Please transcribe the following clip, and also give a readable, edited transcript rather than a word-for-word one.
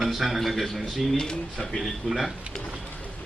Pambansang Alagad ng Sining sa pelikula.